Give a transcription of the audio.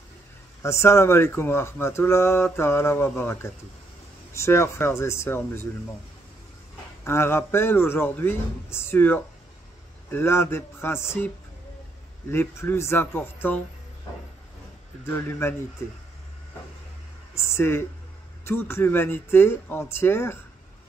Assalamu alaikum wa rahmatullah ta'ala wa barakatuh. Chers frères et sœurs musulmans, un rappel aujourd'hui sur l'un des principes les plus importants de l'humanité. C'est toute l'humanité entière.